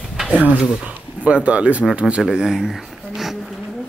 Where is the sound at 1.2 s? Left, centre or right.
Right.